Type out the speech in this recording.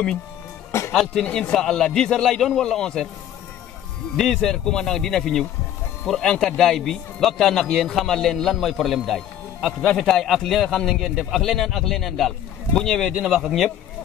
Commune altine incha Allah 10 heures lay doon wala 11 heures, 10 heures commandant dina fi ñëw pour enquête daay bi, waxtaan ak yéen, xamal leen lan mooy problème daay ak rafetaay ak li nga xam ne ngeen def ak leneen ak leneen daal. Bu ñëwee dina wax ak ñëpp.